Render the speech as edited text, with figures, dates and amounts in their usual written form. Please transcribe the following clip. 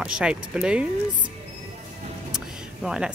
Shaped balloons. Right, let's